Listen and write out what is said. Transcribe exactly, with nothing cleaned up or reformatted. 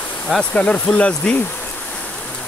As colorful as the.